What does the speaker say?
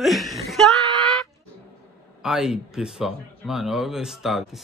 Aí, pessoal. Mano, olha o meu estado.